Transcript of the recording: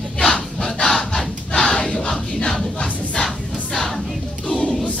Kabataan, tayo ang kinabukasan, sama-sama tungo sa